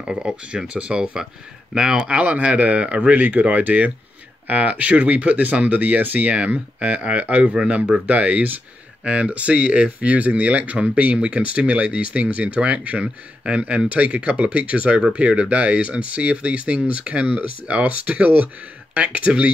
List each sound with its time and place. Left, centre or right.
0.0 s speech: right
1.7 s speech: centre
2.0 s speech: right
6.3 s speech: right